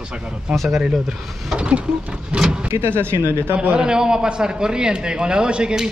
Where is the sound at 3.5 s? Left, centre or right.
Right.